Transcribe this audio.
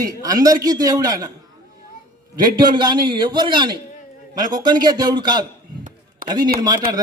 అందరికీ దేవుడు ఆయన. రెడ్డోళ్ళు కానీ ఎవరు కానీ మనకొక్కనికే దేవుడు కాదు. అది నేను మాట్లాడదా.